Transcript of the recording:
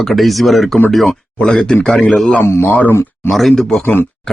கடைசி வரை இருக்க முடியும். உலகத்தின் காரியங்கள் எல்லாம் மாறும், மறைந்து போகும்.